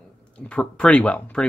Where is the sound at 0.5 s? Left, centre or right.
Centre.